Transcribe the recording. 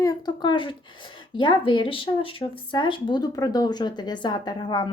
Як то кажуть, я вирішила, що все ж буду продовжувати в'язати регланову.